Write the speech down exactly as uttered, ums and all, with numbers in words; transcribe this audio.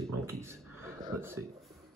Monkeys. Let's see.